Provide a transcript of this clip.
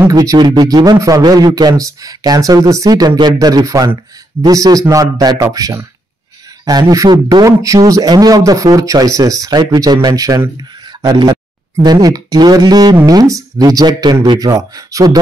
Which will be given from where you can cancel the seat and get the refund. This is not that option. And if you don't choose any of the four choices, right, which I mentioned earlier, then it clearly means reject and withdraw. So